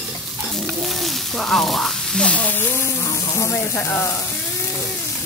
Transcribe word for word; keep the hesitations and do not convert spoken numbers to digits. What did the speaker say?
個牛啊？個牛啊！我未食啊。